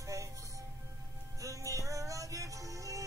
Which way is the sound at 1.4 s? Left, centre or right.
Right.